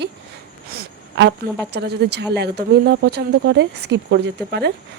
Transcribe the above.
আপনার বাচ্চারা যদি ঝাল একদমই না পছন্দ করে স্কিপ করে যেতে পারেন।